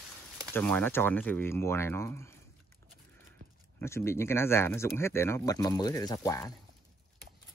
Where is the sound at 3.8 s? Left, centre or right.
Centre.